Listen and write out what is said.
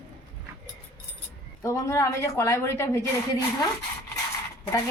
তো বন্ধুরা, আমি যে কলাই বড়িটা ভেজে রেখে দিয়েছিলাম ওটাকে।